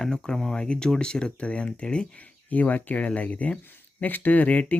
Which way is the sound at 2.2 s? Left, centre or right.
Left.